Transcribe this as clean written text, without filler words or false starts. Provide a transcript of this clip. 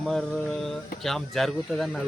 Summer camp జరుగుతుందన్న.